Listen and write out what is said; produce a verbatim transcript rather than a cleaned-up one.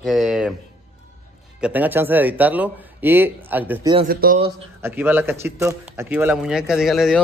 Que, que tenga chance de editarlo. Y despídanse todos. Aquí va la cachito, aquí va la muñeca, dígale adiós.